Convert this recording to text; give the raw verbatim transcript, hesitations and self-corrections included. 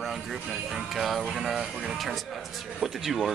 Round group, and I think uh, we're gonna we're gonna turn some heads this year. What did you learn?